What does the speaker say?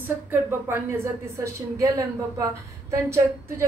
सक्कट बापा अन्य जाती सरशीन गेल्यान बापा तांच्या तुज्या.